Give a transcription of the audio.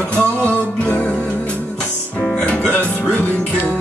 Of bliss and that thrilling kiss.